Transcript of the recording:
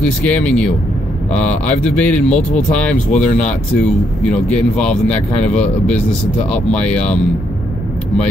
Scamming you. I've debated multiple times whether or not to, you know, get involved in that kind of a business and to up my